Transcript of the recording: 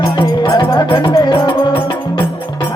असा खंडेराव.